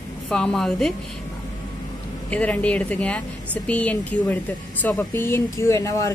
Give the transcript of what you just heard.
Form ஆகுது. இதை ரெண்டையும் எடுத்துங்க. So PN Q எடுத்து, ஸோ அப்போ பிஎன் கியூ என்னவா?